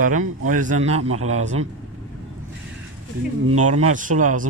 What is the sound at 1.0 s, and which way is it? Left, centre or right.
Speech, right.